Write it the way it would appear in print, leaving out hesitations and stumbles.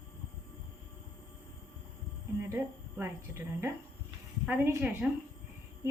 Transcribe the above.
എന്നിട്ട് വരച്ചിട്ടുണ്ട്. അതിനുശേഷം ഈ